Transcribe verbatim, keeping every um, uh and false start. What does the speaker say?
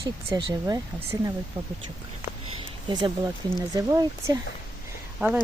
Це живе осиновий павучок. Я забула, як він називається, але.